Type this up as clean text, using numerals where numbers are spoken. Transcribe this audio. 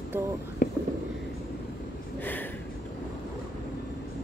To.